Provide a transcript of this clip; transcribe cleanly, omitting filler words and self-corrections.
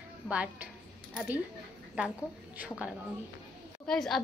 But अभी दाल को छोंका लगाऊंगी। तो गाइस।